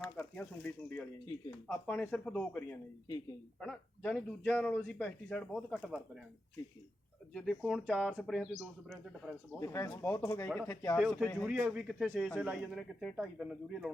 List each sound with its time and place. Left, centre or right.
0.0 s a man's voice: centre
7.3 s a man's voice: centre
9.6 s a man's voice: centre